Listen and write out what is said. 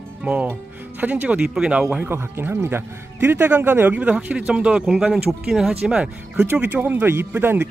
뭐 사진 찍어도 이쁘게 나오고 할 것 같긴 합니다. 티르타강가는 여기보다 확실히 좀 더 공간은 좁기는 하지만 그쪽이 조금 더 이쁘다는